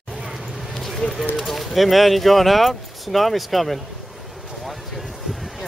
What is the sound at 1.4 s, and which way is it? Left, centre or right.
Speech, centre.